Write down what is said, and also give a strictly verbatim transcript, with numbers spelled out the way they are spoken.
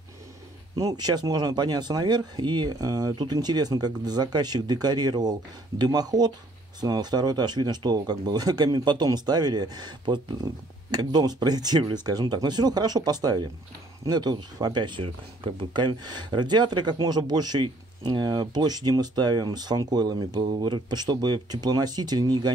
Ну, сейчас можно подняться наверх. И э, тут интересно, как заказчик декорировал дымоход. Второй этаж. Видно, что как бы камин потом ставили, под, как дом спроектировали, скажем так. Но все равно хорошо поставили. Ну, это опять же, как бы радиаторы как можно большей э, площади мы ставим с фанкойлами, чтобы теплоноситель не гонял.